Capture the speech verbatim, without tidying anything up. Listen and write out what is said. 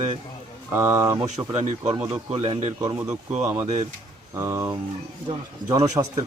মৎস্য প্রাণীর কর্মদক্ষ, ল্যান্ডের কর্মদক্ষ, আমাদের আম, জনস্বাস্থ্যের।